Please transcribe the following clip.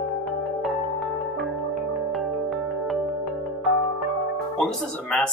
Well, this is a mass